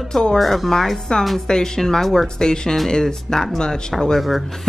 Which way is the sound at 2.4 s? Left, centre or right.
Left.